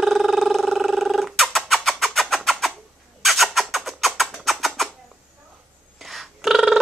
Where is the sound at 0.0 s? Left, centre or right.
Centre.